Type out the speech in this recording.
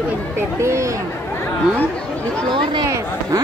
NTT. Di Flores. Hah?